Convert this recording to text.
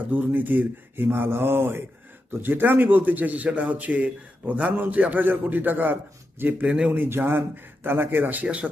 দুর্নীতির হিমালয়। তো যেটা আমি বলতে চাইছি সেটা হচ্ছে, প্রধানমন্ত্রী 8,000 কোটি টাকার যে প্লেনে উনি যান, তাকে রাশিয়ার সাথে।